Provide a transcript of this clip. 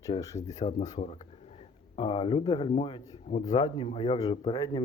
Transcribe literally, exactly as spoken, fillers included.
Чи шістдесят на сорок. А люди гальмують от заднім, а як же переднім.